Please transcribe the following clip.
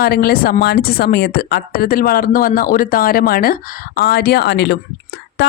താരങ്ങളെ സമ്മാനിച്ച സമയത്ത് അത്തരത്തിൽ വളർന്നു വന്ന ഒരു താരമാണ് ആര്യ അനിലും.